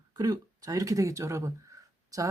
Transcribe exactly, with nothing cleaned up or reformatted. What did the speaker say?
그리고 자, 이렇게 되겠죠, 여러분. 자.